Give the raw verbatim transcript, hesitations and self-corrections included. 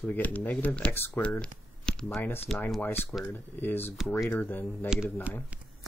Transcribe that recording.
So we get negative x squared minus nine y squared is greater than negative nine.